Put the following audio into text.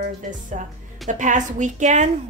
This the past weekend.